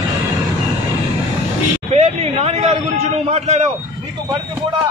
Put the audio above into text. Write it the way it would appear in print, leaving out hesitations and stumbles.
పేర్ని నానిగారి గురించి నువ్వు మాట్లాడావు, నీకు భర్తీ కూడా.